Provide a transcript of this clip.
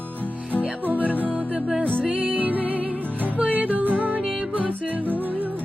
Я поверну тебе з війни, твої долоні поцілую.